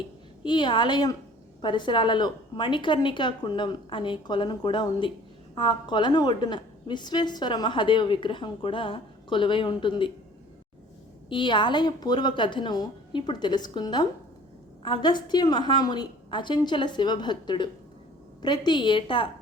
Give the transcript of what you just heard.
ఈ ఆలయం పరిసరాలలో మణికర్ణికా కుండం అనే కొలను కూడా ఉంది. ఆ కొలను ఒడ్డున విశ్వేశ్వర మహాదేవ్ విగ్రహం కూడా కొలువై ఉంటుంది. ఈ ఆలయ పూర్వకథను ఇప్పుడు తెలుసుకుందాం. అగస్త్య మహాముని అచంచల శివభక్తుడు. ప్రతి ఏటా